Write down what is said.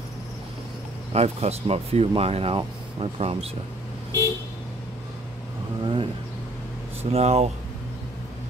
I've cussed a few of mine out, I promise you. Alright, so now